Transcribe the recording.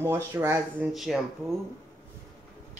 Moisturizing shampoo.